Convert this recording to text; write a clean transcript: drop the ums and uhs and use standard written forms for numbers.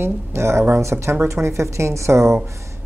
Around September 2015. So.